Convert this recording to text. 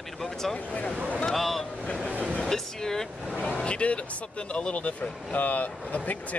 To Bogota. This year, he did something a little different. The pink